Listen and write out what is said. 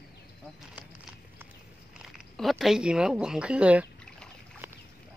Hết thấy gì mà quằn cái ghê.